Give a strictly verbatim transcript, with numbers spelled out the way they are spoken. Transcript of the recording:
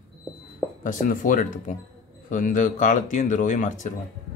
First இந்த four எடுத்துப்போம். So இந்த காலத்தையும் இந்த ரோவையும் மறைச்சிருவோம்.